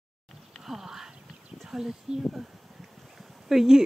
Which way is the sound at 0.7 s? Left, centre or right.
Centre.